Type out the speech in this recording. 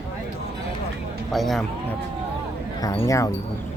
ควายงามนะครับ หางยาวอยู่